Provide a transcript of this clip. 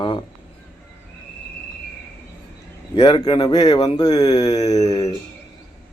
ஏற்கனவே வந்து.